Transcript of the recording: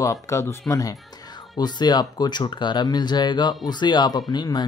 आपका दुश्मन है उससे आपको छुटकारा मिल जाएगा, उसे आप अपनी मन।